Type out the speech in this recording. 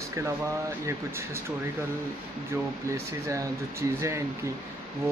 इसके अलावा ये कुछ हिस्टोरिकल जो प्लेसेस हैं, जो चीज़ें हैं इनकी, वो।